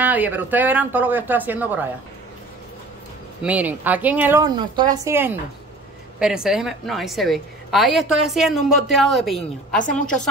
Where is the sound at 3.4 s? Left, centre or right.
Centre.